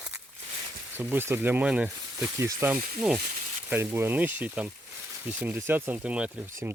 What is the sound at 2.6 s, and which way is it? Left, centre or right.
Speech, right.